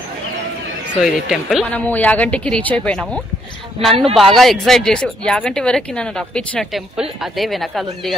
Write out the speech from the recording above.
So ఇది temple. మనము యాగంటికి reach అయిపోయినాము. నన్ను బాగా ఎగ్జైట్ చేసి యాగంటి వరకు నన్ను రప్పించిన టెంపుల్ అదే వెనకాల ఉంది.